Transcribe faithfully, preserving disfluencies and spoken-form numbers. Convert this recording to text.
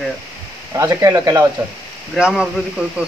రాజకీయాల్లోకి ఎలా వచ్చారు? గ్రామ అభివృద్ధి కోసం.